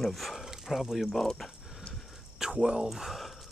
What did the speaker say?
Of probably about 12.